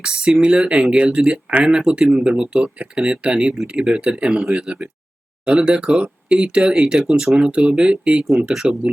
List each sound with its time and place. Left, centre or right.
0.0 s speech: centre